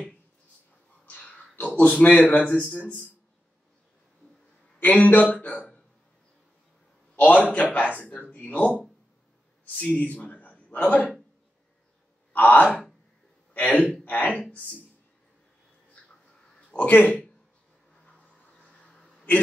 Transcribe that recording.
तो उसमें resistance, inductor और कैपेसिटर तीनों सीरीज में लगा दिए, बराबर है, R, L and C। Okay.